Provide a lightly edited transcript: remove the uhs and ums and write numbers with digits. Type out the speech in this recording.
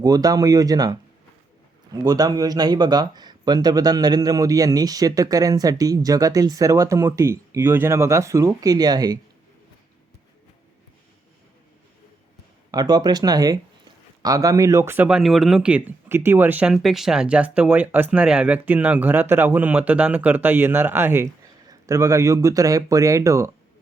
गोदाम योजना. गोदाम योजना ही बघा पंतप्रधान नरेंद्र मोदी यांनी शेतकऱ्यांसाठी जगातील सर्वात मोठी योजना बघा सुरू केली आहे. आठवा प्रश्न आहे, आगामी लोकसभा निवडणुकीत किती वर्षांपेक्षा जास्त वय असणाऱ्या व्यक्तींना घरात राहून मतदान करता येणार आहे? तर बघा योग्य उत्तर आहे पर्याय ड.